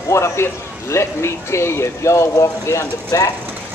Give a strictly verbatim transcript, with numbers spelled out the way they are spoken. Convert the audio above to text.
Water up here. Let me tell you, if y'all walk down the back,